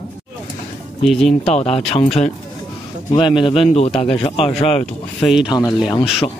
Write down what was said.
已经到达长春，外面的温度大概是22度，非常的凉爽。